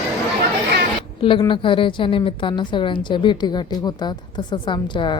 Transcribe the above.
लग्न कार्याच्या निमित्तानं सगळ्यांच्या भेटीगाठी होतात. तसंच आमच्या.